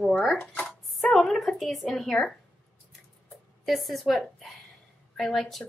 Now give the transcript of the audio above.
Drawer. So I'm going to put these in here. This is what I like to